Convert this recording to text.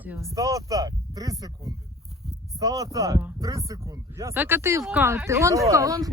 Стало так, 3 секунди. Стало так, 3 секунди. Ясно? Так а ты в как? Он.